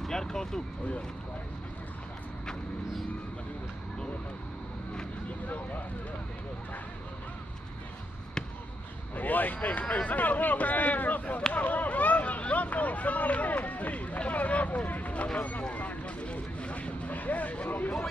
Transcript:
Gotta come through. Oh yeah. Boy. Hey, somebody run for Steve. Run for him. Somebody run for Steve. Somebody run for him.